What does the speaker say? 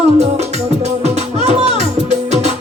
আমার।